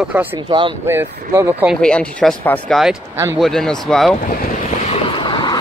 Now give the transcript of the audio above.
Crossing plant with rubber concrete anti-trespass guide and wooden as well.